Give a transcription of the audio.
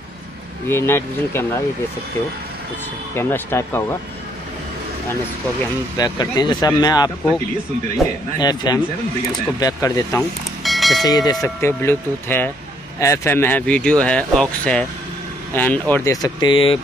ये night vision camera, ये देख सकते हो कुछ कैमरा इस टाइप का होगा। एंड इसको भी हम बैक करते हैं। जैसा मैं आपको FM इसको बैक कर देता हूँ। जैसे ये देख सकते हो ब्लूटूथ है, FM है, वीडियो है, ऑक्स है एंड और देख सकते हो ये।